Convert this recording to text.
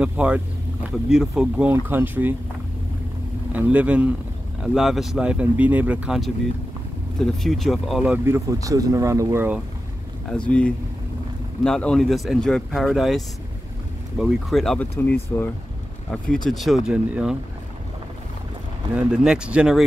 A part of a beautiful grown country and living a lavish life and being able to contribute to the future of all our beautiful children around the world as we not only just enjoy paradise, but we create opportunities for our future children, you know, the next generation.